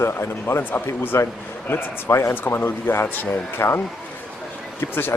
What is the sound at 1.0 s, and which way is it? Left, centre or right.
Speech, left.